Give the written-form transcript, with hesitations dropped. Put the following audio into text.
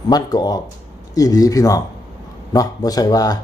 มันก็ออกอีหลีพี่น้องเนาะ บ่ใช่ว่า